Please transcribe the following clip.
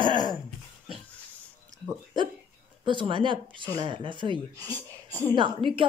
Bon, hop, pas sur ma nappe, sur la feuille. Non, Lucas.